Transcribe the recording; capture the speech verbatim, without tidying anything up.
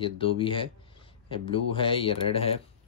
ये दो भी है, ये ब्लू है, ये रेड है।